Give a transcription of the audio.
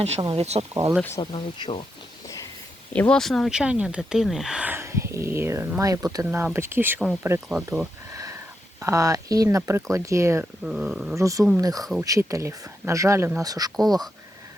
Меншому відсотку, але все одно відчув. І власне навчання дитини і має бути на батьківському прикладу, а і на прикладі розумних учителів. На жаль, у нас у школах.